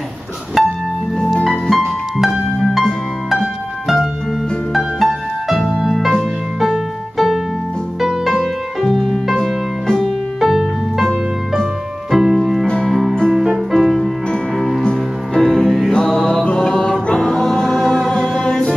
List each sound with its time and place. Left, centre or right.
0.6 s music: centre
1.1 s music: centre
4.7 s music: centre
8.8 s music: centre
10.0 s music: centre
12.6 s music: centre
13.3 s music: centre
14.8 s music: centre
16.1 s mantra: centre
17.1 s music: centre
18.4 s music: centre